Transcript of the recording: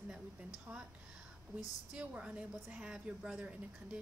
That we've been taught. We still were unable to have your brother in a condition.